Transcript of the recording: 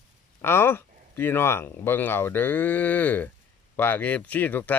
เอาพี่น้องเบิ่งเอาเด้อ ฝากเอฟซีทุกท่าน